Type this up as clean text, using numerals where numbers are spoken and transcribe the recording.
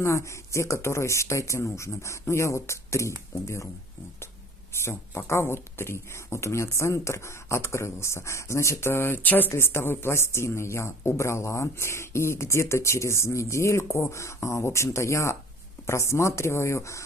Те, которые считаете нужным. Ну, я вот 3 уберу. Вот. Все, пока вот 3. Вот у меня центр открылся. Значит, часть листовой пластины я убрала. И где-то через недельку, в общем-то, я просматриваю.